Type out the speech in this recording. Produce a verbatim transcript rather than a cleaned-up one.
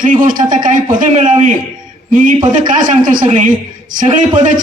दुसरी गोष्ट, आता काही पदं मिळावी. मी ही पदं का सांगतो? सगळी सगळी पदं.